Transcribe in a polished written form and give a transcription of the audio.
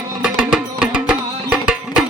बोलतो.